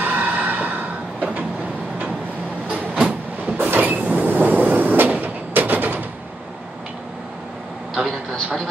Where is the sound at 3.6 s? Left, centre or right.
Right.